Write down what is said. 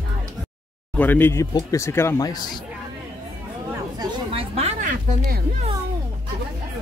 Agora é meio dia e pouco, pensei que era mais. Não, você achou mais barata, né? Não.